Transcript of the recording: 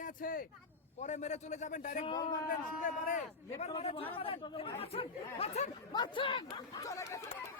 আছে, পরে মেরে চলে যাবেন, ডাইরেক্ট বল মারবেন শুনে পারে। এবার মারেন, মারেন, মারছেন, মারছেন, মারছেন, চলে গেছে।